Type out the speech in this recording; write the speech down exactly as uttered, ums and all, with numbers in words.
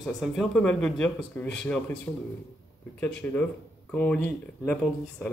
Ça, ça me fait un peu mal de le dire parce que j'ai l'impression de, de catcher l'œuvre. Quand on lit l'appendice à